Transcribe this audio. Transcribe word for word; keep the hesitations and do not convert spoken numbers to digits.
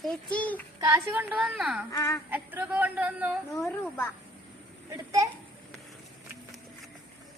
ചേച്ചി. കാശ് കൊണ്ടുവന്നോ? ആ. എത്ര രൂപ കൊണ്ടുവന്നു? നൂറ് രൂപ. എടുത്തേ.